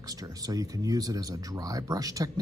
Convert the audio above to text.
Texture. So you can use it as a dry brush technique.